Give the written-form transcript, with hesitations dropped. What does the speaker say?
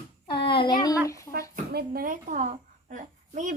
และนี่ ฟักเม็ดเมล็ดทองไม่.